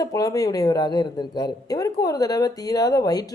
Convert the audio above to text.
புலமையுடையவராக இருந்திருக்காரு. இவருக்கு ஒரு தடவை தீராத வயிற்று